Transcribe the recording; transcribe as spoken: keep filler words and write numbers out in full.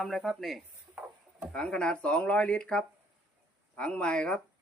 ำเลยครับนี่ ถังขนาด สองร้อย ลิตรครับ ถังใหม่ครับ